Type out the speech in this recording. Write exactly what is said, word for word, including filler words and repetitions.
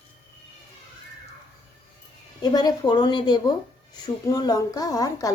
এবারে ফোড়নে দেব শুকনো লঙ্কা আর কালো।